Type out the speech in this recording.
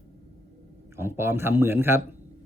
ของปลอมทำเหมือนครับ